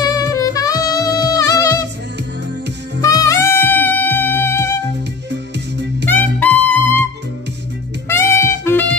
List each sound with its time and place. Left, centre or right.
0.0 s music: centre
3.0 s music: centre
5.3 s music: right
6.0 s music: centre
8.1 s music: centre